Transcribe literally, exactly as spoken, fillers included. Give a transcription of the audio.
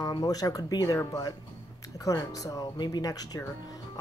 Um, I wish I could be there, but I couldn't, so maybe next year.